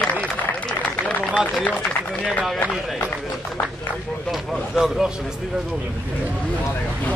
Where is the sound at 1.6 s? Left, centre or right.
Centre.